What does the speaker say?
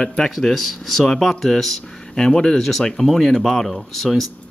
Back to this. So I bought this, and what it is, just like ammonia in a bottle. So